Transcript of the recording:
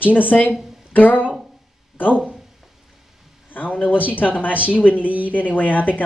Gina say, girl, go. I don't know what she talking about. She wouldn't leave anyway. I think